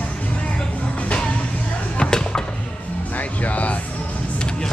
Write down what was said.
Nice shot.